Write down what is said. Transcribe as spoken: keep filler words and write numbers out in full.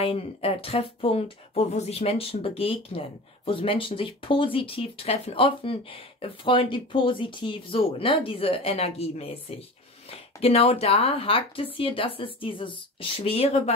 Ein äh, Treffpunkt, wo, wo sich Menschen begegnen, wo Menschen sich positiv treffen, offen, äh, freundlich, positiv, so, ne, diese energiemäßig. Genau da hakt es hier, das ist dieses Schwere bei